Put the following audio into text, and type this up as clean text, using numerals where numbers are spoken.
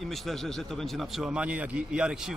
I myślę, że to będzie na przełamanie, jak i Jarek Siwy.